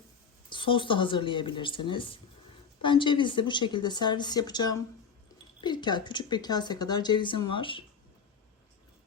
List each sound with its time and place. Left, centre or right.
0.5 s speech: centre